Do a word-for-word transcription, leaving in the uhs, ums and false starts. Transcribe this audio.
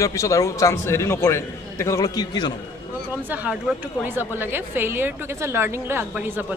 যোৱাৰ পিছত আৰু চান্স হেৰি নকৰে, তেখেতসকলক কি কি জনাব? মই ক'ম যে হাৰ্ডৱৰ্কটো কৰি যাব লাগে, ফেইলিয়াৰটোক as a learning লৈ আগবাঢ়ি যাব।